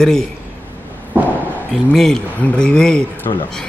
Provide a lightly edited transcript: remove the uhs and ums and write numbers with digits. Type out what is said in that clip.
El Melo, en Rivera. Todos lados.